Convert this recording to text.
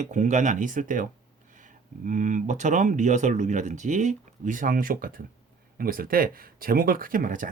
공간 안에 있을 때요. 뭐처럼 리허설 룸이라든지 의상숍 같은 이런 거 있을 때 제목을 크게 말하지.